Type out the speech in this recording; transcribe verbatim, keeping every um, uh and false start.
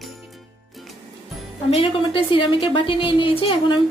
আমি এরকম একটা সিরামিকের বাটি নিয়ে নিয়েছি। এখন আমি